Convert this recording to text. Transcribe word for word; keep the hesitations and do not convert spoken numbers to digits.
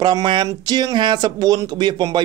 ប្រមាណជាងហាសិបបួនក្បៀសប្រាំបី។